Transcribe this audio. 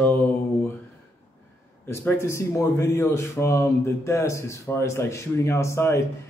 So expect to see more videos from the desk as far as like shooting outside.